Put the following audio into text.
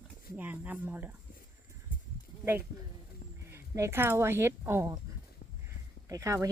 ย่างนำมาแล้ว ได้ข่าวว่าเห็ดออก ได้ข่าวว่า